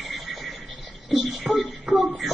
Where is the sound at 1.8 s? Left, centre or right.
Right.